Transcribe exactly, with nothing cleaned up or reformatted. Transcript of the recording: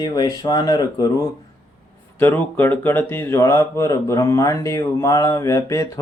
वैश्वानर करू तरु कडकडती ज्वाळापर ब्रह्मांडी उमाळ व्यापे.